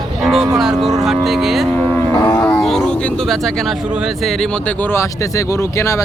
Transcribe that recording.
পাড়ার গরুর হাট থেকে গরু কিন্তু বেচা কেনা শুরু হয়েছে। এরই মধ্যে গরু আসতেছে, গরু কেনা।